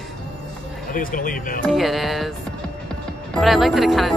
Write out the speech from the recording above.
I think it's gonna leave now. Yeah, it is. But I like that it kind of